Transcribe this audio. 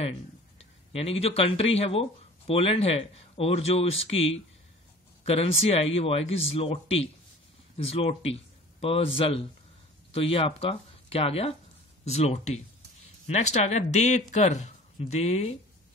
यानी कि जो कंट्री है वो पोलैंड है और जो इसकी करेंसी आएगी वो आएगी ज़्लोटी, ज़्लोटी पजल। तो ये आपका क्या आ गया, ज़्लोटी। नेक्स्ट आ गया देकर, दे।